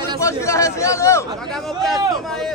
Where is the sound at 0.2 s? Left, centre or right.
Centre.